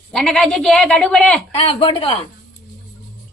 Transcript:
எண்ணெய் காய்ச்சிச்சு, கடுகு போடு. போட்டுக்கலாம்.